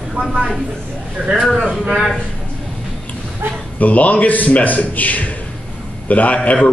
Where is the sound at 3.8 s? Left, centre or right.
Left.